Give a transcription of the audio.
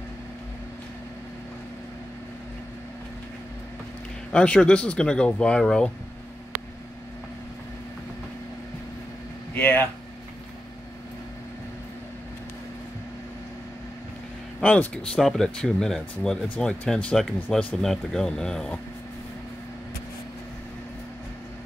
I'm sure this is going to go viral. Yeah. I'll just stop it at 2 minutes. It's only 10 seconds less than that to go now.